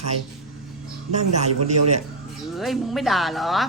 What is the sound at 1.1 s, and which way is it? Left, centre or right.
Speech, centre.